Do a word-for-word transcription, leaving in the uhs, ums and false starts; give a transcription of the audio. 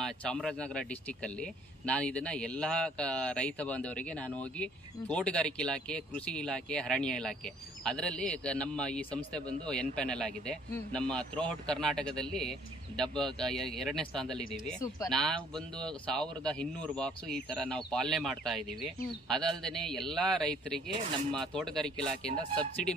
Chamarajanagar district ಅಲ್ಲಿ ನಾನು ಇದನ್ನ ಎಲ್ಲಾ ಕ- ರೈತ ಬಾಂಧವರಿಗೆ ನಾನು ಹೋಗಿ ತೋಟಗಾರಿಕೆ ಇಲಾಖೆ, ಕೃಷಿ ಇಲಾಖೆ, ಅರಣ್ಯ ಇಲಾಖೆ, ಅದರಲ್ಲಿ ನಮ್ಮ ಈ ಸಂಸ್ಥೆ ಬಂದು ಎನ್ ಪ್ಯಾನೆಲ್ ಆಗಿದೆ. ನಮ್ಮ ಥ್ರೂಔಟ್ ಕರ್ನಾಟಕದಲ್ಲಿ ಡಬ್ಬ ಎರಡನೇ ಸ್ಥಾನದಲ್ಲಿ ಇದ್ದೀವಿ. ಸೂಪರ್. ನಾವು ಬಂದು ಸಾವಿರದ ಇನ್ನೂರು ಬಾಕ್ಸ್ ಈ ತರ ನಾವು ಪಾಲನೆ ಮಾಡ್ತಾ ಇದ್ದೀವಿ. ಅದಲ್ಲದೆ ಎಲ್ಲಾ ರೈತರಿಗೆ ನಮ್ಮ ತೋಟಗಾರಿಕೆ ಇಲಾಖೆಯಿಂದ ಸಬ್ಸಿಡಿ.